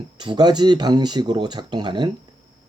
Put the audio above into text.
두 가지 방식으로 작동하는.